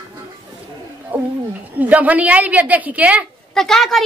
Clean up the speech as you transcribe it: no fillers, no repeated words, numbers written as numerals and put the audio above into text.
डमनी आइल बिया देखी के। त का करी?